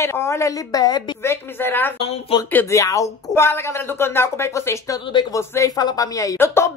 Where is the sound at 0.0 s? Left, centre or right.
Left.